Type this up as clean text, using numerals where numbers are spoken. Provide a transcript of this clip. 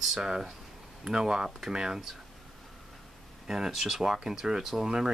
It's no-op commands, and it's just walking through its little memory.